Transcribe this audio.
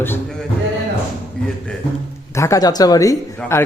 ইয়েতে ঢাকা যাত্রাবাড়ি আর।